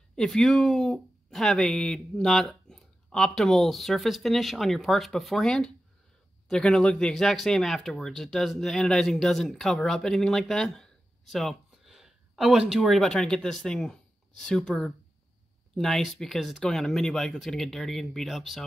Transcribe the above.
If you have a not optimal surface finish on your parts beforehand, they're going to look the exact same afterwards. It doesn't, the anodizing doesn't cover up anything like that. So I wasn't too worried about trying to get this thing super nice because it's going on a mini bike that's going to get dirty and beat up. So.